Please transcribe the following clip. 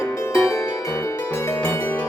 (no speech)